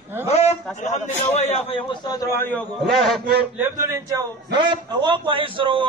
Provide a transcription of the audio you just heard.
Naam. Alhamdulillah, wa ya fa ya Ustaz Rohan Yogo. Allahu akbar. Lebdulin chaw. Naam. Awo kwa isro.